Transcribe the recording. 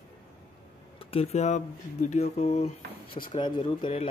तो कृपया वीडियो को सब्सक्राइब ज़रूर करें।